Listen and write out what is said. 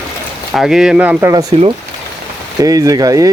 আগে এনে আন্তাটা ছিল এই জায়গায়।